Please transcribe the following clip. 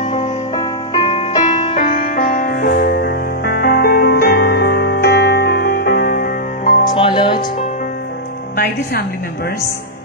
Followed by the family members.